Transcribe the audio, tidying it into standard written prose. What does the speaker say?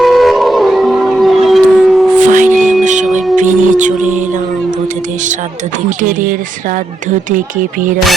Finally আমরা সবাই বেরিয়ে চলে এলাম ভূতেদের শ্রাদ্ধ থেকে। ভূতেদের শ্রাদ্ধ থেকে ফেরার।